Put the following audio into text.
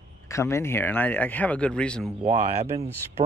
come in here, and I have a good reason why. I've been